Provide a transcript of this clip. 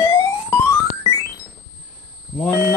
One.